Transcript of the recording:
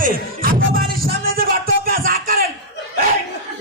আপনার বাড়ির সামনে যে গর্ত আছে করেন। এই।